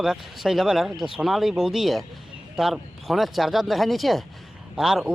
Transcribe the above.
সেই লেভেলের যে সোনালি বৌদি তার ফোনের চার্জার দেখা নিচ্ছে আর।